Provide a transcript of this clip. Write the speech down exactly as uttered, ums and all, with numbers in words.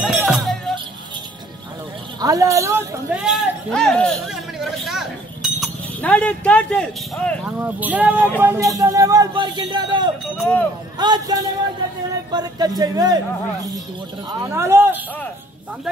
அல்லோ தந்தையே, நடுக்காட்டில் இரவு பஞ்ச தலைவால் பார்க்கின்றதோ அத்தனைவால் சட்டைகளை பறக்க செய்வேன். ஆனாலும்.